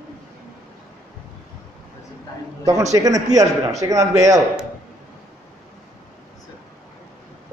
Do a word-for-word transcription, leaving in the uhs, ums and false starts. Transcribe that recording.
তখন সেখানে পি আসবে না, সেখানে আসবে এল।